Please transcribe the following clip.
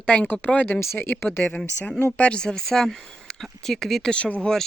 Коротенько пройдемося і подивимося. Ну, перш за все, ті квіти, що в горщику.